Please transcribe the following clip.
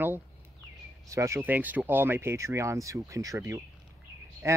Special thanks to all my Patreons who contribute.